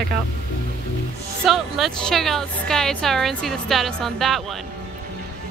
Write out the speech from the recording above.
Check out. So let's check out Sky Tower and see the status on that one.